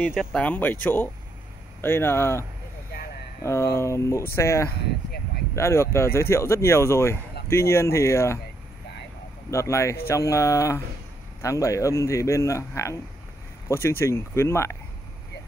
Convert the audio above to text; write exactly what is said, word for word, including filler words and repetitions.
Z tám bảy chỗ. Đây là uh, mẫu xe đã được uh, giới thiệu rất nhiều rồi. Tuy nhiên thì uh, đợt này trong uh, tháng bảy âm thì bên hãng có chương trình khuyến mại.